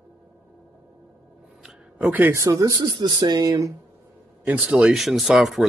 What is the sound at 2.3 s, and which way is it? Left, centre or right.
Speech, right.